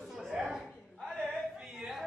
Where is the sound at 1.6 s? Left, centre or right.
Centre.